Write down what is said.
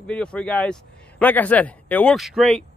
Video for you guys. Like I said, it works great.